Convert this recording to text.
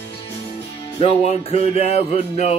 No one could ever know.